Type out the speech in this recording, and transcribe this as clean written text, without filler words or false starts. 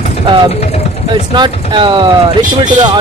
It's not reachable to the.